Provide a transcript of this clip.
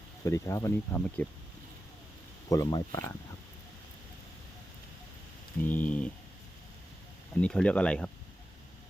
สวัสดีครับวันนี้พามาเก็บ ผลไม้ป่านะครับ นี่ อันนี้เขาเรียกอะไรครับ?